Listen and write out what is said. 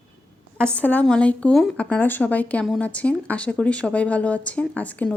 আসসালামু আলাইকুম, আপনারা সবাই কেমন আছেন? আশা করি সবাই ভালো আছেন। আজকে।